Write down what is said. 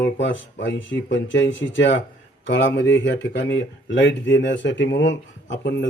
जवळपास 80-85च्या काळामध्ये ह्या ठिकाणी लाईट देण्यासाठी म्हणून आपण.